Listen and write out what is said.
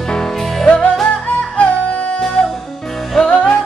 Oh, oh, oh, oh.